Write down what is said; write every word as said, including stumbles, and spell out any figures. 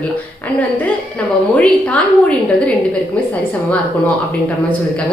And வந்து நம்ம மொழி, தாய்மொழின்றது ரெண்டு பேருக்குமே சரிசமமா இருக்கணும் அப்படின்ற மாதிரி சொல்லியிருக்காங்க.